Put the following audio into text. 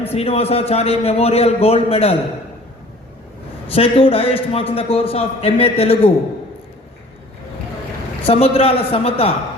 Srinivasachari Memorial Gold Medal. Secured highest marks in the course of MA Telugu. Samudrala Samatha.